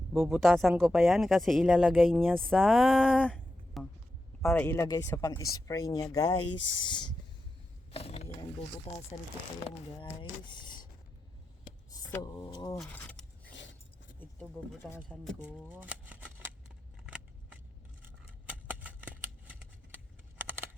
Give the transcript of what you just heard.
Bubutasan ko pa yan kasi ilalagay niya sa para ilagay sa pang-spray niya, guys. Ayan, bubutasan ko pa yan, guys. So, ito bubutasan ko.